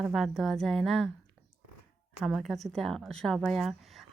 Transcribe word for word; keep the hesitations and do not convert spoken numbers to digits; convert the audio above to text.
আর বাদ দেওয়া যায় না। আমার কাছে তো সবাই।